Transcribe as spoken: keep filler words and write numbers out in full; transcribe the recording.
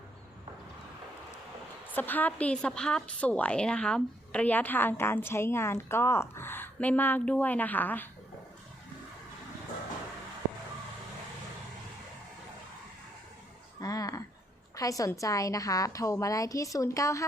สภาพดีสภาพสวยนะคะ ระยะทางการใช้งานก็ไม่มากด้วยนะคะ อ่าใครสนใจนะคะ โทรมาได้ที่ ศูนย์ เก้า ห้า